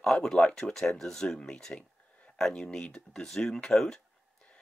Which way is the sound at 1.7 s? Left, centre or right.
Centre.